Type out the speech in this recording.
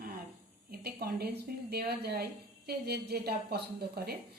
আর এতে condense milk দেওয়া যায়, যে যেটা পছন্দ করে।